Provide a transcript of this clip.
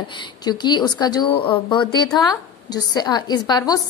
क्योंकि उसका जो बर्थडे था, जो इस बार वो।